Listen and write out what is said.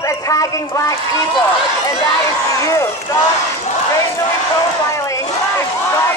Attacking black people, and that is you. Stop racially profiling and stop.